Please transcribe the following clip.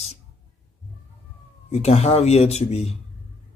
You can have here to be.